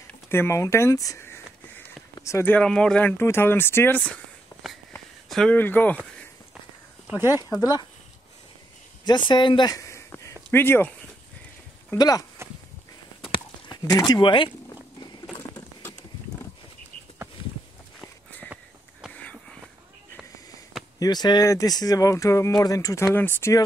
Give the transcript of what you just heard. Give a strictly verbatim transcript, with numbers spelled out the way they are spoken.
The mountains. So there are more than two thousand stairs. So we will go. Okay, Abdullah? Just say in the video. Abdullah, dirty boy. You say this is about uh, more than two thousand stairs.